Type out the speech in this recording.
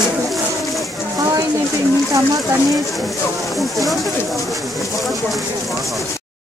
かわいいね、ペンギンさん、またねって。